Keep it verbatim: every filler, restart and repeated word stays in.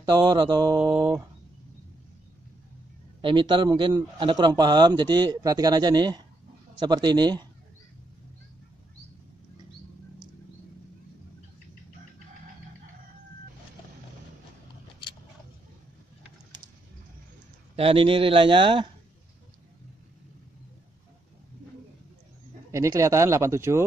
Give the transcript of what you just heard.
Atau emitter mungkin Anda kurang paham, jadi perhatikan aja nih seperti ini. Dan ini relainya, ini kelihatan delapan puluh tujuh.